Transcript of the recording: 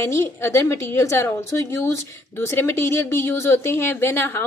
Many other materials are also used, दूसरे material भी use होते हैं। When a